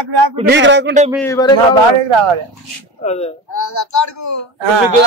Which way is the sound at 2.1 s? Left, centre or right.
Right.